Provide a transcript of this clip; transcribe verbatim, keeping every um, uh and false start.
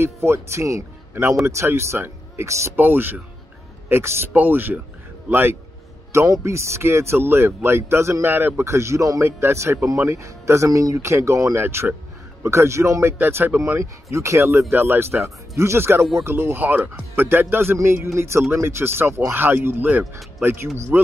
fourteen, and I want to tell you something. Exposure. Exposure. Like, don't be scared to live. Like, doesn't matter because you don't make that type of money, doesn't mean you can't go on that trip. Because you don't make that type of money, you can't live that lifestyle. You just gotta work a little harder. But that doesn't mean you need to limit yourself on how you live. Like, you really